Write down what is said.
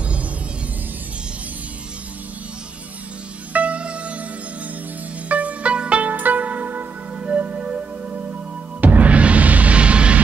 (no speech)